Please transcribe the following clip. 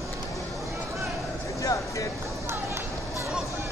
Good job, kid.